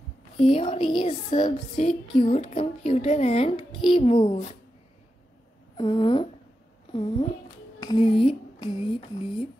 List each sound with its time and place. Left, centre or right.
0.5 s child singing: left
5.8 s child singing: centre
6.9 s speech: centre
7.8 s child singing: centre